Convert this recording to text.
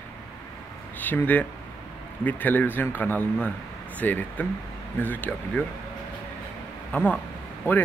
Şimdi bir televizyon kanalını seyrettim. Müzik yapılıyor. Ama oraya